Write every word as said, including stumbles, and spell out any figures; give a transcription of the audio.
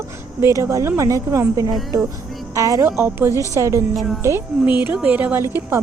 వేరే వాళ్ళు మనకి పంపినట్టు. Arrow opposite side ఉందంటే మీరు వేరే వాళ్ళకి.